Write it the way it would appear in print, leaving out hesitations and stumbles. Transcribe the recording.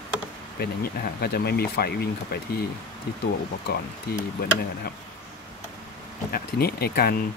เป็นอย่างนี้นะฮะก็จะไม่มีไฟวิ่งเข้าไปที่ตัวอุปกรณ์ที่ burner นะครับ ทีนี้ไอการ